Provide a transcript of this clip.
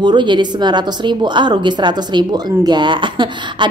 Jadi 900.000, ah rugi 100.000, enggak.